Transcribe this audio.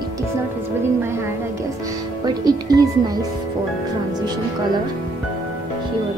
It is not visible in my hand, I guess, but it is nice for transition color. Here.